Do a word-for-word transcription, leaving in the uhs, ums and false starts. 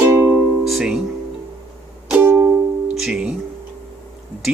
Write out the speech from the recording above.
C, G, D.